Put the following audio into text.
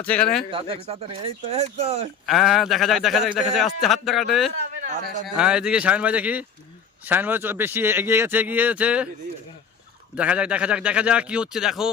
আছে এখানে। তাড়াতাড়ি তাড়াতাড়ি, এই তো এই তো। হ্যাঁ, দেখা যাক দেখা যাক দেখা যাক, আস্তে হাত না কাটে। হ্যাঁ, এদিকে শাহিন ভাই দেখি, শাহিন ভাই বেশি এগিয়ে গেছে, এগিয়ে গেছে। দেখা যাক দেখা যাক দেখা যাক কি হচ্ছে দেখো।